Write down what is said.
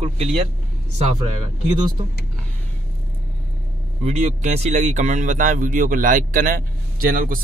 बिल्कुल क्लियर साफ रहेगा। ठीक है दोस्तों, वीडियो कैसी लगी कमेंट में बताएं, वीडियो को लाइक करें, चैनल को।